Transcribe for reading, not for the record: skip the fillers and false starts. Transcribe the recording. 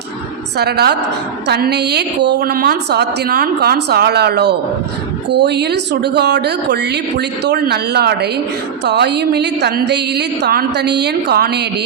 சரடாத் தன்னையே கோவணமாஞ் சாத்தினான்காண் சாலாலோ. கோயில் சுடுகாடு கொல்லி புலித்தோல் நல்லாடை தாயுமிலி தந்தையிலி தான்தனியன் காணேடி.